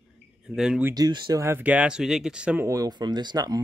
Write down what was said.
And then we do still have gas. We did get some oil from this, not